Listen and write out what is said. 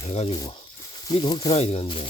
해가지고 밑에 흙 놔야 되는데.